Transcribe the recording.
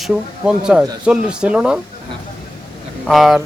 50, 40 ছিল না? আর।